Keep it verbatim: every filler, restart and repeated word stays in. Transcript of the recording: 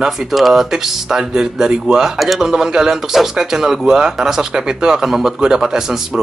Enough itu uh, tips tadi dari, dari gua. Ajak teman-teman kalian untuk subscribe channel gua, karena subscribe itu akan membuat gua dapat AdSense, bro.